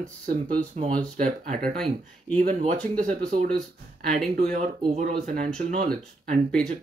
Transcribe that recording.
Simple small step at a time. Even watching this episode is adding to your overall financial knowledge, and paycheck.